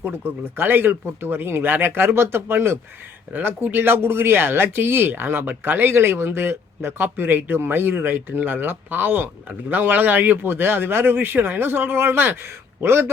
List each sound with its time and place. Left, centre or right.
0.0 s speech: right